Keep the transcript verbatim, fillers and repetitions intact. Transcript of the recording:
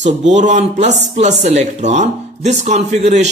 So boron plus plus electron, this configuration.